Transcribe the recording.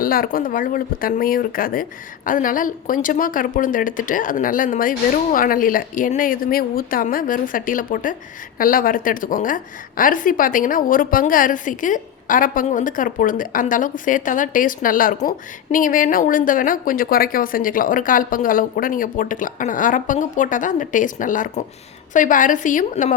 நல்லாயிருக்கும். அந்த வழுவழுப்பு தன்மையும் இருக்காது. அதனால கொஞ்சமாக கருப்புளுந்து எடுத்துகிட்டு அது நல்லா இந்த மாதிரி வெறும் வாணலியில் எண்ணெய் எதுவுமே ஊற்றாமல் வெறும் சட்டியில் போட்டு நல்லா வறுத்து எடுத்துக்கோங்க. அரிசி பார்த்திங்கன்னா ஒரு பங்கு அரிசிக்கு அரை பங்கு வந்து கருப்பு உளுந்து, அந்த அளவுக்கு சேர்த்தா தான் டேஸ்ட் நல்லாயிருக்கும். நீங்கள் வேணால் உளுந்தை வேணால் கொஞ்சம் குறைக்கவும் செஞ்சுக்கலாம், ஒரு கால் பங்கு அளவுக்கு கூட நீங்கள் போட்டுக்கலாம். ஆனால் அரை பங்கு போட்டால் தான் அந்த டேஸ்ட் நல்லாயிருக்கும். ஸோ இப்போ அரிசியும் நம்ம